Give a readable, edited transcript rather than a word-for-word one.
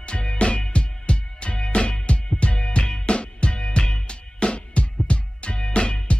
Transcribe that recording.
(no speech)